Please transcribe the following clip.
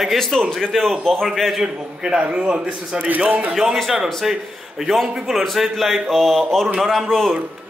Like यस्तो हुन्छ कि त्यो भर्खर ग्रेजुएट भएको केटाहरू, अनि त्यस पछाडि यङस्टरहरू चाहिँ, यङ पिपुलहरू चाहिँ लाइक अरू नराम्रो।